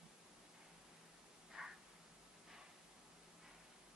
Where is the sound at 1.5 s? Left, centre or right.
Centre.